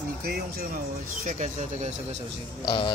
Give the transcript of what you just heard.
你可以用这个吗？我 check 一下这个手机。